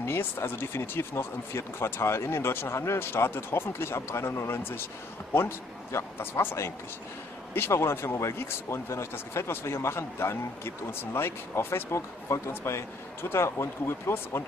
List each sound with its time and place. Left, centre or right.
0.0 s speech: left